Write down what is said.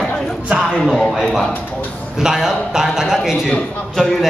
齋糯米粉。但係大家記住，最靚。